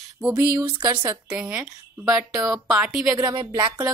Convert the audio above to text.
वो भी यूज़ कर सकते हैं, बट पार्टी वगैरह में ब्लैक कलर।